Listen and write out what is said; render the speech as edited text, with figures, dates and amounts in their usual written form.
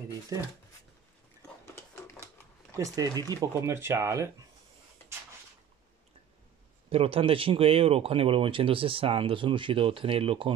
Vedete? Questo è di tipo commerciale. Per 85 euro, qua ne volevo 160, sono riuscito a ottenerlo con